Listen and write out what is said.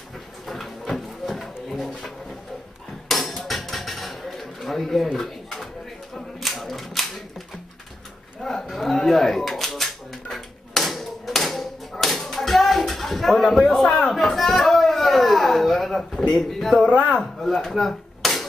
Ay, ay. Ay. Oh, napay usa. Wala na. Dito ra. Wala na.